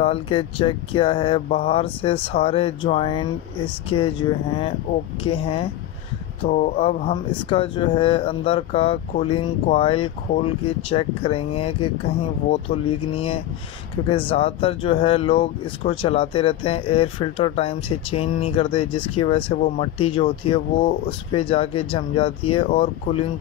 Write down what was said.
डाल के चेक किया है, बाहर से सारे जॉइंट इसके जो हैं ओके हैं। तो अब हम इसका जो है अंदर का कूलिंग कॉइल खोल के चेक करेंगे कि कहीं वो तो लीक नहीं है, क्योंकि ज़्यादातर जो है लोग इसको चलाते रहते हैं, air filter time से चेंज नहीं करते, जिसकी वजह से वो मट्टी जो होती है वो उस पर जाके जम जाती है और कूलिंग।